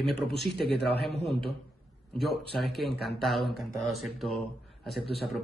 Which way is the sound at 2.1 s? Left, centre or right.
Centre.